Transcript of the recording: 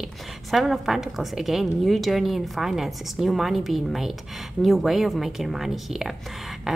Seven of Pentacles, again, new journey in finances, new money being made, new way of making money here.